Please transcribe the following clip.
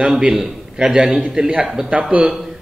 Mengambil kerajaan ini, kita lihat betapa